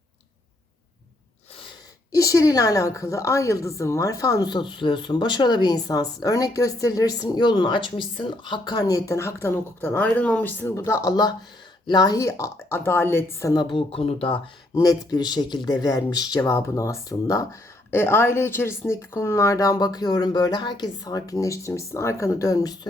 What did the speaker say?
İş yeriyle alakalı ay yıldızın var. Fanusa tutuluyorsun. Başarılı bir insansın. Örnek gösterilirsin. Yolunu açmışsın. Hakkaniyetten, haktan, hukuktan ayrılmamışsın. Bu da Allah ilahi adalet sana bu konuda net bir şekilde vermiş cevabını aslında. Aile içerisindeki konulardan bakıyorum böyle. Herkesi sakinleştirmişsin. Arkanı dönmüşsün.